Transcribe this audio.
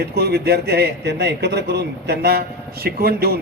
विद्यार्थी आहे त्यांना एकत्र करून त्यांना शिकवण देऊन.